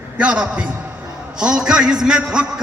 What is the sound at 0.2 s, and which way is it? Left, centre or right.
A man's voice, centre.